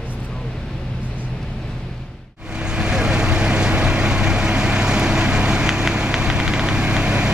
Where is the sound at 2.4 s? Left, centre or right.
Centre.